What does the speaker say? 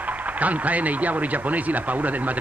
Tanta è nei diavoli giapponesi la paura del matrimonio.